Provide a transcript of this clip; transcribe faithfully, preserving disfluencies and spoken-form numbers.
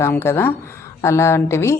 కదా, అలాంటివి.